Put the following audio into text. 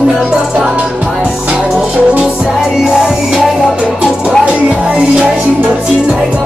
Ai ai ai,